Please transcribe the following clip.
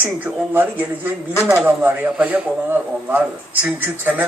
Çünkü onları geleceğin bilim adamları yapacak olanlar onlardır. Çünkü temel